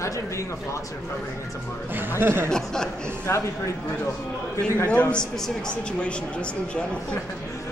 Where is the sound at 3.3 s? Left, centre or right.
Left.